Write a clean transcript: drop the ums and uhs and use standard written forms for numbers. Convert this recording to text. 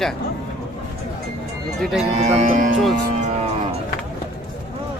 এই দুইটাই কিন্তু দাম দর চলছে।